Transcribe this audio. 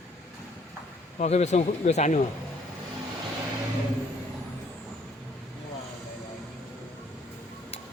พอเคยไปส่งโดยสารอยู่เหรอ เมื่อวานอะไร